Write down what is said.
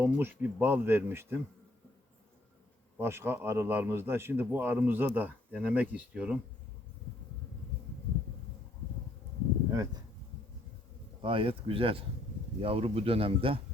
Donmuş bir bal vermiştim başka arılarımızda. Şimdi bu arımıza da denemek istiyorum. Evet. Gayet güzel. Yavru bu dönemde.